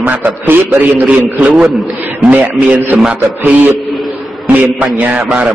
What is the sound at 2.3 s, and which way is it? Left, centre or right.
Speech, centre.